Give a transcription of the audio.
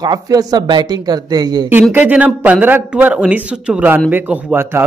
काफी अच्छा बैटिंग करते हैं ये। इनका जन्म 15 अक्टूबर 1994 को हुआ था।